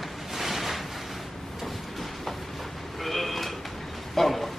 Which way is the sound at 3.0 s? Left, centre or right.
Centre.